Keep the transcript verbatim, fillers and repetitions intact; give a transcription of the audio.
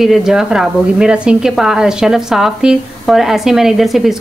फिर जगह ख़राब होगी। मेरा सिंक के पास शेल्फ साफ़ थी और ऐसे मैंने इधर से फिर।